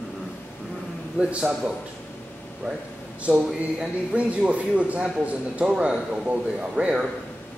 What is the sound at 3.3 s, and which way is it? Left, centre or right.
Speech, centre.